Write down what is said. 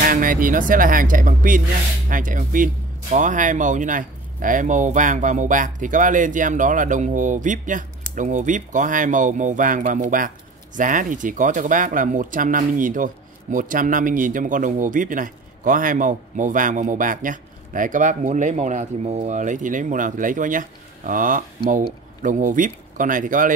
Hàng này thì nó sẽ là hàng chạy bằng pin nhá, hàng chạy bằng pin, có hai màu như này. Đấy, màu vàng và màu bạc. Thì các bác lên cho em đó là đồng hồ VIP nhá. Đồng hồ VIP có hai màu, màu vàng và màu bạc. Giá thì chỉ có cho các bác là 150.000 thôi. 150.000 cho một con đồng hồ VIP như này. Có hai màu, màu vàng và màu bạc nhá. Đấy, các bác muốn lấy màu nào thì lấy màu nào thì lấy các bác nhá. Đó, màu đồng hồ VIP. Con này thì các bác lên.